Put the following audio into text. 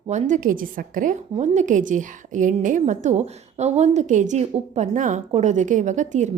1 KG ಸಕ್ಕರೆ, 1 KG ಎಣ್ಣೆ ಮತ್ತು 1 ಕೆಜಿ ಉಪ್ಪನ್ನು ಕೊಡೋದಕ್ಕೆ ಇವಾಗ ತೀರ್ಮಾನ.